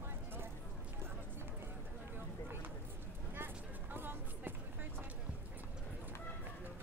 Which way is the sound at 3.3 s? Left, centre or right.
Right.